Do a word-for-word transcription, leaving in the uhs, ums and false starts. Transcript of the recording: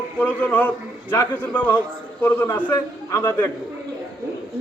প্রয়োজন হোক, যা কিছুর ব্যবহার হোক, প্রয়োজন আছে, আমরা দেখব।